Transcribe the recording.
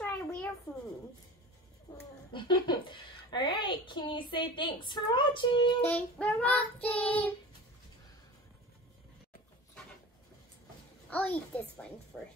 Try weird food. All right, can you say thanks for watching? Thanks for watching. I'll eat this one first.